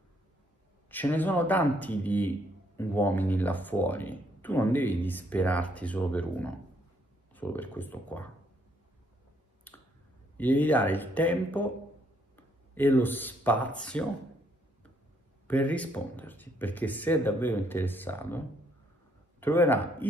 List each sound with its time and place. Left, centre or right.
0.8 s speech: centre
9.7 s finger snapping: centre
10.3 s speech: centre
15.4 s speech: centre
19.4 s speech: centre